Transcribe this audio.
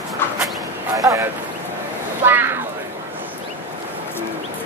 I had Wow.